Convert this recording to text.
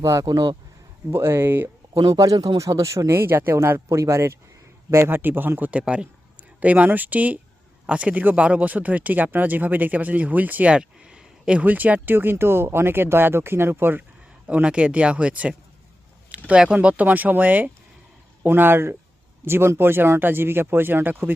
বা কোনো উপার্জনক্ষম সদস্য নেই যাতে ওনার পরিবারের ব্যয়ভারটি বহন করতে পারেন। তো এই মানুষটি আজকে দীর্ঘ 12 বছর ধরে ঠিক আপনারা যেভাবে দেখতে পাচ্ছেন যে হুইল চেয়ার, এই হুইল চেয়ারটিও কিন্তু অনেকের দয়া দক্ষিণার উপর ওনাকে দেওয়া হয়েছে। তো এখন বর্তমান সময়ে ওনার জীবন পরিচালনাটা, জীবিকা পরিচালনাটা খুবই